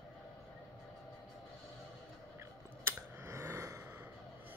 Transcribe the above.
(no speech)